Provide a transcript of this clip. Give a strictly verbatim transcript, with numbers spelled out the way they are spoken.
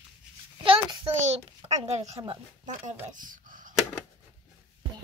Don't sleep. I'm gonna come up. Not Iris. Yeah.